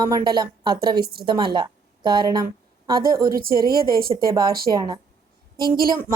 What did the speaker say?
മണ്ഡലം അത്ര വിസ്തൃതമല്ല. കാരണം അത് ഒരു ചെറിയ ദേശത്തെ ഭാഷയാണ്. എങ്കിലും.